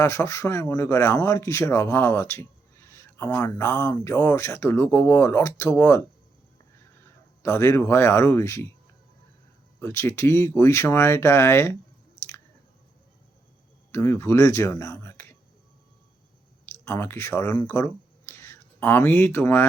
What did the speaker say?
সবসময় মনে করে আমার কিসের অভাব আছে, আমার নাম যশ, এত লোকবল, অর্থবল, তাদের ভয় আরও বেশি। বলছে ঠিক ওই সময়টায় তুমি ভুলে যেও না আমাকে, আমাকে স্মরণ করো, আমি তোমায়।